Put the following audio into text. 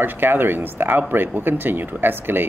Gatherings, the outbreak will continue to escalate.